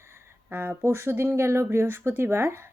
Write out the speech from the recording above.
পরশু দিন গেল বৃহস্পতিবার।